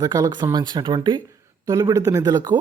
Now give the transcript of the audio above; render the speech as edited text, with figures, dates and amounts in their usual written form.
పథకాలకు సంబంధించినటువంటి తొలి విడత నిధులకు.